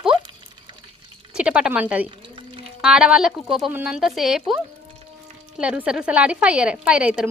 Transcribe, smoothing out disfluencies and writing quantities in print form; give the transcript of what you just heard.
చిటపటమంటది. ఆడవాళ్ళకు కోపం ఉన్నంతసేపు ఇట్లా రుసరుసలాడి ఫైర్ అవుతారు.